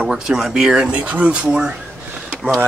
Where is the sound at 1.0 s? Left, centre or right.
Right.